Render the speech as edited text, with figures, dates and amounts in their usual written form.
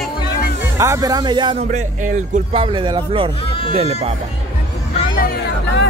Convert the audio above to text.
Ah, espérame, ya nombré el culpable de la flor. Dele, papá.